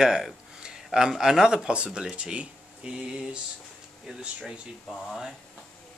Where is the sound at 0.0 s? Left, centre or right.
Centre.